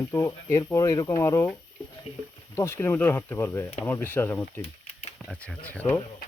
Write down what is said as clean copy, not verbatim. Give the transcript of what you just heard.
কিন্তু এরপর এরকম আরও 10 কিলোমিটার হাঁটতে পারবে, আমার বিশ্বাস, আমার টিম। আচ্ছা আচ্ছা। সো।